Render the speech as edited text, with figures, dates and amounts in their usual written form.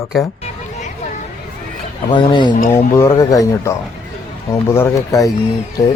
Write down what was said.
Okay, അപ്പോൾ അങ്ങനെ നോമ്പ് തുറക്കെ കഴിഞ്ഞിട്ടോ. നോമ്പ് തുറക്കെ കഴിഞ്ഞിട്ട്.